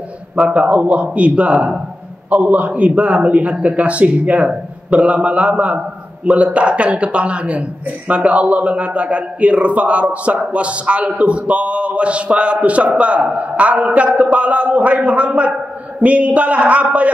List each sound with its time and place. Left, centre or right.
0.4 s a man's voice: right